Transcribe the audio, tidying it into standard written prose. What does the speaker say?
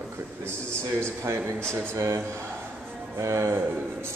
This is a series of paintings of.